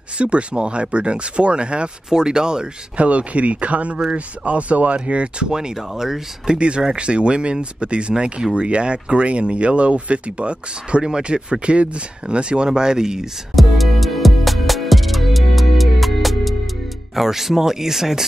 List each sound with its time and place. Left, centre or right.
0.2 s speech: right
2.0 s speech: right
3.0 s speech: right
5.5 s speech: centre
6.5 s speech: right
8.1 s speech: right
8.5 s speech: right
11.1 s speech: right
13.6 s music: centre
17.1 s speech: centre